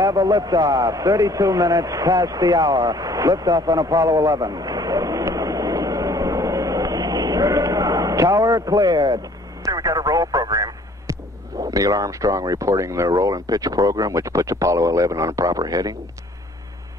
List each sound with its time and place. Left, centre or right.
0.0 s a sound: right
9.7 s radio: right
11.6 s speech: right